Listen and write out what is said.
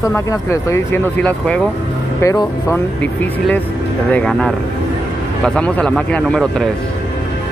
Estas máquinas que les estoy diciendo sí las juego, pero son difíciles de ganar. Pasamos a la máquina número 3.